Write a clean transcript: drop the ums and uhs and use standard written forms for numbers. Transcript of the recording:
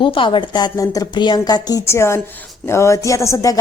खूप आवडतात. नंतर प्रियंका किचन, ती आता सध्या.